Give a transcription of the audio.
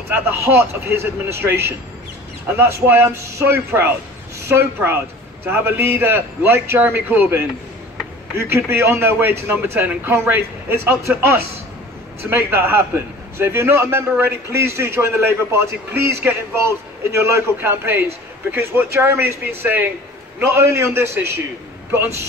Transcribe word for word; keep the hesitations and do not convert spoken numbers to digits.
At the heart of his administration. And that's why I'm so proud, so proud to have a leader like Jeremy Corbyn who could be on their way to number ten. And comrades, it's up to us to make that happen. So if you're not a member already, please do join the Labour Party. Please get involved in your local campaigns, because what Jeremy has been saying, not only on this issue, but on